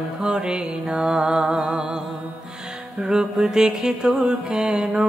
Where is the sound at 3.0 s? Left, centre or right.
Centre.